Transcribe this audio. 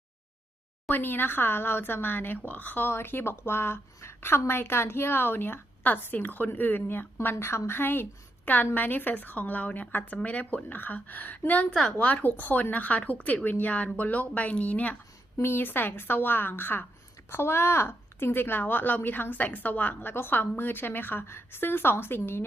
วันนี้นะคะเราจะมาในหัวข้อที่บอกว่าทำไมการที่เราเนี่ยตัดสินคนอื่นเนี่ยมันทำให้การ manifest ของเราเนี่ยอาจจะไม่ได้ผลนะคะ เนื่องจากว่าทุกคนนะคะ ทุกจิตวิญญาณบนโลกใบนี้เนี่ยมีแสงสว่างค่ะ เพราะว่าจริงๆแล้วอะเรามีทั้งแสงสว่างแล้วก็ความมืดใช่ไหมคะ ซึ่งสองสิ่งนี้